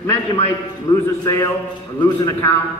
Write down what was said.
It meant you might lose a sale or lose an account.